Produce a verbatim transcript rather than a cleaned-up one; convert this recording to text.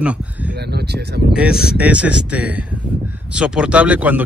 No. La noche es abrumadora. Es, es este soportable cuando